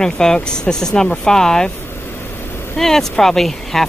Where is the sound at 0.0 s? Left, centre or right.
Centre.